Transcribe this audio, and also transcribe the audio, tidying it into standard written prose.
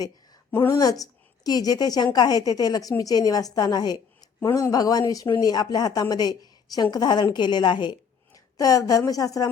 म्हणूनच की जेथे शंख आहे तेथे लक्ष्मीचे निवासस्थान आहे. म्हणून भगवान विष्णूंनी आपल्या हातामध्ये शंख धारण केलेला आहे. तर धर्मशास्त्रा.